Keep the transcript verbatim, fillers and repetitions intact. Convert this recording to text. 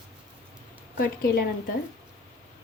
Cut केल्यानंतर.